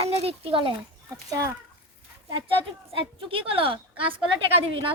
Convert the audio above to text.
দিচ্ছি গলে। আচ্ছা আচ্ছা, আচ্ছা, কি করলো? কাজ করলে টাকা দিবি না।